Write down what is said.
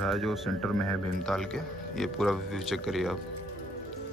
है जो सेंटर में है भीमताल के, ये पूरा व्यू चेक करिए आप।